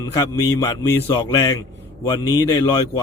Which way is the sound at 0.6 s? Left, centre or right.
Centre.